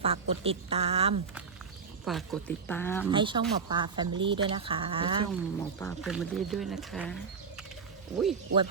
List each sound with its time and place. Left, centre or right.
0.0 s speech: centre
2.0 s speech: centre
3.1 s speech: centre
5.3 s speech: centre